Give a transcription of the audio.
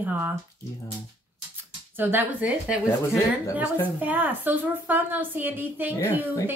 Yeehaw. Yeehaw. So that was it. That was 10. That was 10. Fast. Those were fun though, Sandy. Thank you.